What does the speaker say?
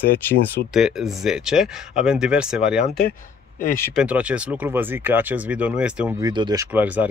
510. Avem diverse variante. Ei, și pentru acest lucru vă zic că acest video nu este un video de școlarizare.